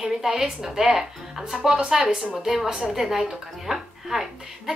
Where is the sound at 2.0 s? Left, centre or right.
Right.